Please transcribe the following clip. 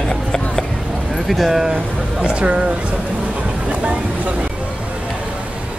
Have a good Mr. Something.